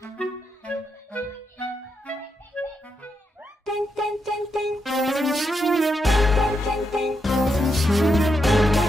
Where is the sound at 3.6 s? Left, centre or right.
Centre.